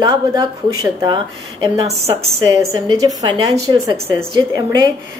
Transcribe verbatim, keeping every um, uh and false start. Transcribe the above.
બધા ખુશ હતા એમના સક્સેસ, એમને જે ફાઇનાન્શિયલ સક્સેસ જે એમણે.